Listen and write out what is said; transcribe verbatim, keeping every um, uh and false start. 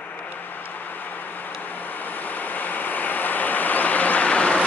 (no speech)